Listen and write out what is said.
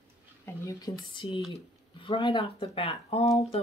And you can see right off the bat all the